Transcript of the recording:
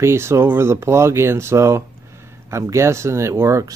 Piece over the plug-in, so I'm guessing it works.